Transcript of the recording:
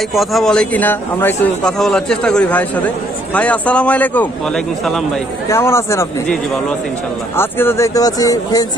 কথা বলে কিনা আমরা একটু কথা বলার চেষ্টা করি ভাইয়ের সাথে। ভাই আসসালামু আলাইকুম। ওয়ালাইকুম সালাম ভাই। কেমন আছেন আপনি? জি জি ভালো আছি ইনশাল্লাহ। আজকে তো দেখতে পাচ্ছি ফেন্সি।